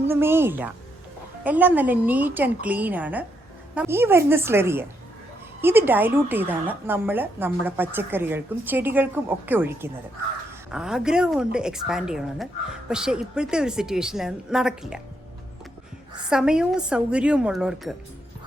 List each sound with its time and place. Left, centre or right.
0.1 s a woman's voice: centre
16.2 s a woman's voice: centre